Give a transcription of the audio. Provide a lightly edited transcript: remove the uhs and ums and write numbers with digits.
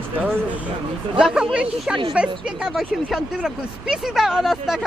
Zachowujecie się jak bezpieka w 80 roku. Spisywała nas na